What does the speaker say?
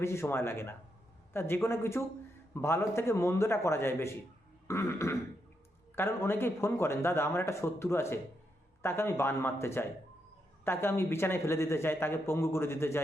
বেশি সময় লাগে না। তা যে কোনো কিছু ভালো থেকে মন্দটা করা যায় বেশি। কারণ অনেকেই ফোন করেন, দাদা আমার একটা শত্রু আছে, তাকে আমি বান মারতে চাই, তাকে আমি বিছানায় ফেলে দিতে চাই, তাকে পঙ্গু করে দিতে চাই।